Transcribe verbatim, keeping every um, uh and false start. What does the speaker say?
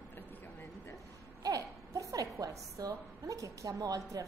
Praticamente. E per fare questo non è che chiamò altri.